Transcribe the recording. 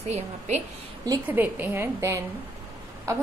यहाँ पे लिख देते हैं। Then अब।